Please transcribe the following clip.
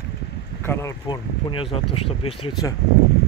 Kanal pun. Pun je zato što Bistrica.